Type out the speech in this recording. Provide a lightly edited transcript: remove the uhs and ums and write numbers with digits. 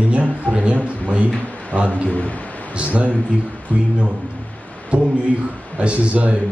Меня хранят мои ангелы, знаю их поименно, помню их осязаемые.